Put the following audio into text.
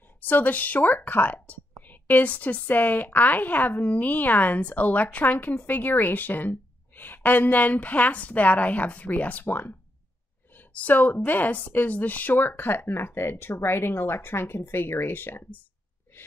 So the shortcut is to say I have neon's electron configuration, and then past that I have 3s1. So this is the shortcut method to writing electron configurations.